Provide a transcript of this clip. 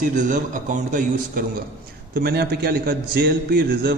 Reserve account का use करूंगा। तो मैंने यहाँ पे क्या लिखा, JLP reserve.